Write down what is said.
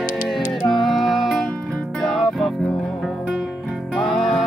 Yafafko.